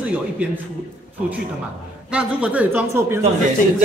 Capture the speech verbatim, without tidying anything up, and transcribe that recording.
是有一边出出去的嘛。那如果这里装错边，重点是。